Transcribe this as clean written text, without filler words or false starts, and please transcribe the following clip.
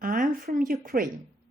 I'm from Ukraine.